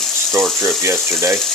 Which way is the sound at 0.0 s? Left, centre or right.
Centre.